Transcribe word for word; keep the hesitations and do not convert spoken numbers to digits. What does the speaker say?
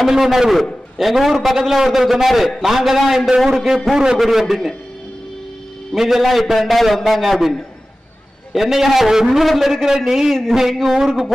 தமிழ் உணர்வு. எங்க ஊர் பக்கத்துல ஒருத்தர் சொன்னாரு, நாங்க தான் இந்த ஊருக்கு பூர்வ குடி அப்படின்னு, மீதெல்லாம் இப்ப ரெண்டாவது வந்தாங்க அப்படின்னு. என்னையா உள்ளூர்ல இருக்கிற நீ எங்க ஊருக்கு?